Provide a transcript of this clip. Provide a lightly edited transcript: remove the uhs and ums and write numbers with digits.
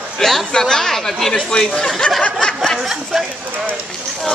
Yep, you're right. My penis, please. First and second.